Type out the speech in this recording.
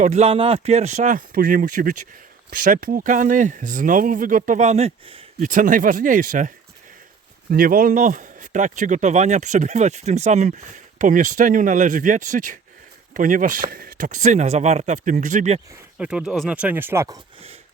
Odlana pierwsza, później musi być przepłukany, znowu wygotowany i co najważniejsze, nie wolno w trakcie gotowania przebywać w tym samym pomieszczeniu, należy wietrzyć, ponieważ toksyna zawarta w tym grzybie, to oznaczenie szlaku.